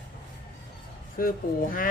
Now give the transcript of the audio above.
คือปูห้า